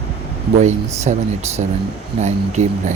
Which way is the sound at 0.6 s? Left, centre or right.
Right.